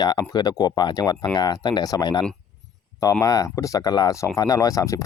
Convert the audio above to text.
อำเภอตะกั่วป่าจังหวัดพังงาตั้งแต่สมัยนั้น ต่อมาพุทธศักราช